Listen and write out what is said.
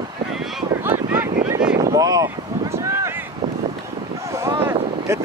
Ball. Hit.